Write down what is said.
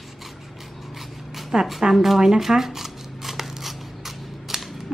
ตัดตามรอยนะคะ